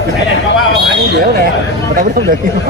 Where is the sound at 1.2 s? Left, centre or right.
Right.